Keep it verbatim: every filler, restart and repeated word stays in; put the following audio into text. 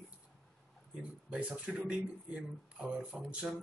In by substituting in our function.